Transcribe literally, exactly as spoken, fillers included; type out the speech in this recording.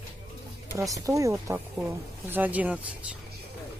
Простую вот такую за одиннадцать.